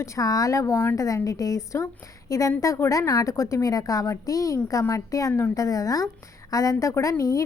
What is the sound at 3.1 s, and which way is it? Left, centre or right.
A woman's voice, left.